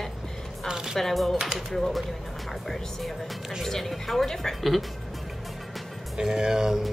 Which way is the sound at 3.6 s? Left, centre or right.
Centre.